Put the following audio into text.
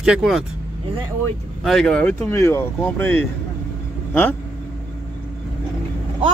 Que é quanto? Esse é 8. Aí, galera, 8 mil, ó. Compra aí. Hã?